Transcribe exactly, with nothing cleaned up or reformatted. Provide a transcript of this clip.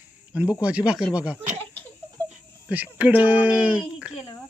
आणि बकवाची भाकर बघा कशी कडक. केलं.